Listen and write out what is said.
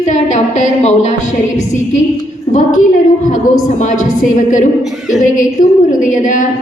Doctor Maula Sharif C K, ವಕೀಲರು ಹಾಗೂ ಸಮಾಜ ಸೇವಕರು, ಇವರಿಗೆ ತುಂಬು ಹೃದಯದ.